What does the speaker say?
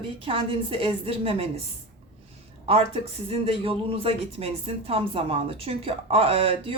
Kendinizi ezdirmemeniz. Artık sizin de yolunuza gitmenizin tam zamanı. Çünkü diyor.